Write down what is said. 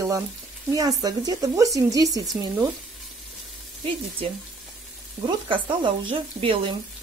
Мясо где-то 8-10 минут. Видите, грудка стала уже белым.